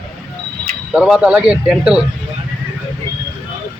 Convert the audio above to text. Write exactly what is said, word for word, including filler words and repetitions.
తర్వాత అలాగే డెంటల్.